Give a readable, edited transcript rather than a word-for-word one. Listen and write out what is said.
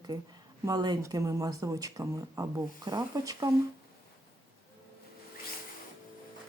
Маленькими мазочками або крапочками.